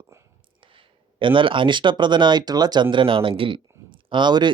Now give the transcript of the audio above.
എന്നാൽ അനിഷ്ടപ്രദനായിട്ടുള്ള ചന്ദ്രനാണെങ്കിൽ ആ ഒരു